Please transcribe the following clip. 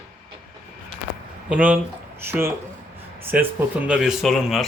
Bunun şu ses potunda bir sorun var.